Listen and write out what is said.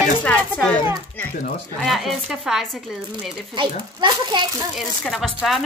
Legetøj. Den er også Og jeg elsker faktisk at glæde dem med det, fordi Ej, hvorfor kan jeg ikke? De elsker der vores børn.